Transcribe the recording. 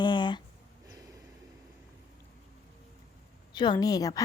ช่วงนี้ก็พ